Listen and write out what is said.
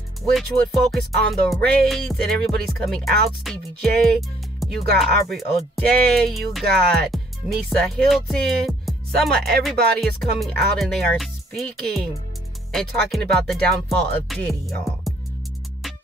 Which would focus on the raids and everybody's coming out. Stevie J, you got Aubrey O'Day, you got Misa Hylton. Some of everybody is coming out and they are speaking and talking about the downfall of Diddy, y'all.